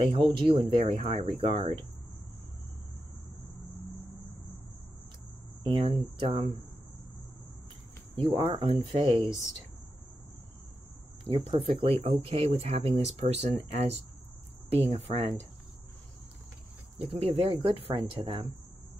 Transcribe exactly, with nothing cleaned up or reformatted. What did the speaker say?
They hold you in very high regard. And um, you are unfazed. You're perfectly okay with having this person as being a friend. You can be a very good friend to them.